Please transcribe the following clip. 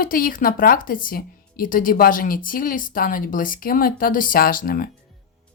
Їх на практиці, і тоді бажані цілі стануть близькими та досяжними.